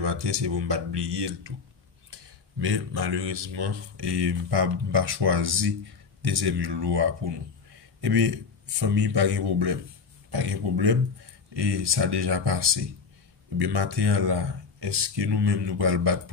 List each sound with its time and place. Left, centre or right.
0.0 s speech: right
2.6 s a man's voice: right